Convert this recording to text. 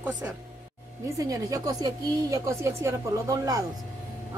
Coser. Bien, señores, ya cosí aquí, ya cosí el cierre por los dos lados.